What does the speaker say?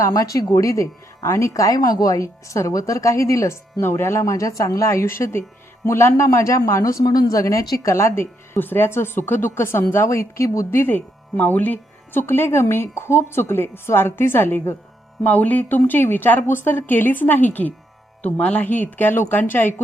नामाची गोडी दे. आणि काय मागू आई, सर्व तर काही दिलंस. नवऱ्याला माझ्या चांगलं आयुष्य दे, मुलांना माझ्या माणूस म्हणून जगण्याची कला दे, दुसऱ्याचं सुखदुःख समजावं इतकी बुद्धी दे. माऊली, चुकले ग मी, खूप चुकले, स्वार्थी झाले ग. माऊली, तुमची विचारपूस तर केलीच नाही की. तुम्हालाही इतक्या लोकांचे ऐकून.